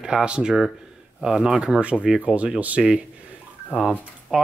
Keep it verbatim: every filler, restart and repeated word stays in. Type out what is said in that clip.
Passenger, uh, non-commercial vehicles that you'll see. Um,